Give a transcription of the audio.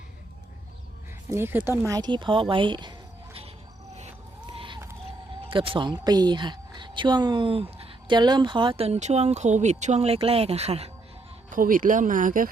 อันนี้คือต้นไม้ที่เพาะไว้ เกือบ2 ปีค่ะ ช่วงจะเริ่มเพาะตอนช่วงโควิดช่วงแรกๆอะค่ะ โควิดเริ่มมาก็